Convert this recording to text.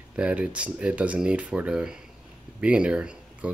that it doesn't need for to be in there.